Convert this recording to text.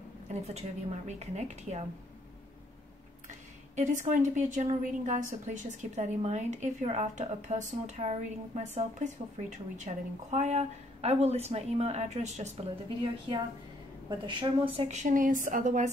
And if the two of you might reconnect here. It is going to be a general reading, guys, so please just keep that in mind. If you're after a personal tarot reading with myself, please feel free to reach out and inquire. I will list my email address just below the video here, where the show more section is. Otherwise,